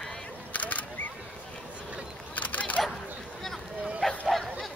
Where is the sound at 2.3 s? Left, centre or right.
Left.